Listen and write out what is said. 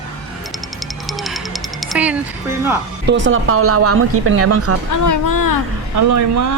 ฟิน ฟินอ่ะ ตัวซาลาเปาลาวาเมื่อกี้เป็นไงบ้างครับ อร่อยมาก อร่อยมา